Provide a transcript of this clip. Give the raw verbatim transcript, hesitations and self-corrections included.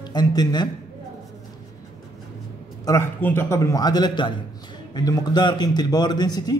antenna راح تكون تعطى بالمعادله التالية: عند مقدار قيمة ال power density.